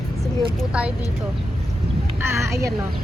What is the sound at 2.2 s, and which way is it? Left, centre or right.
Speech, centre.